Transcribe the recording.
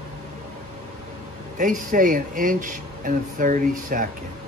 They say an inch and a 32nd.